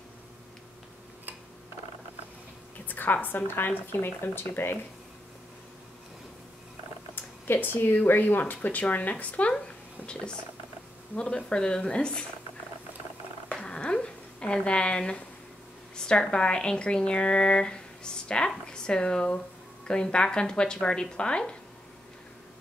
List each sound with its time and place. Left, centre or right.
2.9 s a woman's voice: left
7.4 s speech: left
11.1 s speech: left
13.5 s a sound: centre
16.0 s speech: centre